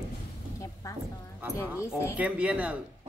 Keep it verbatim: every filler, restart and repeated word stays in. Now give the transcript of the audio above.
¿Qué pasa? ¿Qué dice? O quién viene al,